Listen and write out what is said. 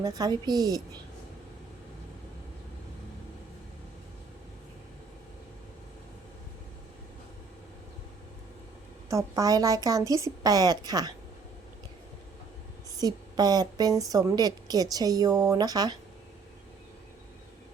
นะคะพี่ๆ ต่อไปรายการที่ 18 ค่ะ 18 เป็นสมเด็จเกศชโยนะคะ